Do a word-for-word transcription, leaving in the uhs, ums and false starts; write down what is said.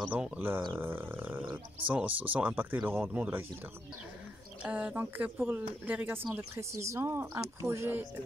Pardon, la- sans, sans impacter le rendement de l'agriculteur. Euh, donc pour l'irrigation de précision, un projet.